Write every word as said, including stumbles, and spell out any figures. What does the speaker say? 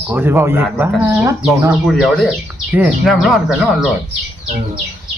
โอ้สิเว้าอีก หลาน ว้า บอกอยู่ผู้เดียวเด้ ที่ น้ำนอนก็นอนโลด เออ